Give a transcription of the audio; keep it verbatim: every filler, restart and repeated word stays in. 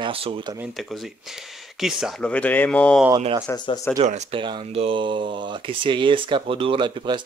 È assolutamente così. Chissà, lo vedremo nella sesta stagione, sperando che si riesca a produrla il più presto.